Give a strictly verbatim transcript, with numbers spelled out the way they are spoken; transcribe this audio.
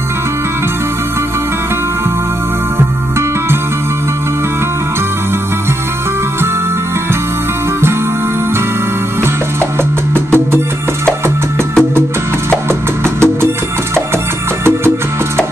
(no speech)